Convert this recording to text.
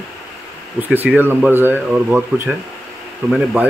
उसके serial numbers है और बहुत कुछ है। तो मैंने बायो।